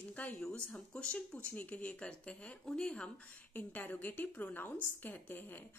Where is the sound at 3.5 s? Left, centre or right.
Left.